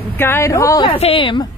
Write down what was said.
Guide Hall of Fame.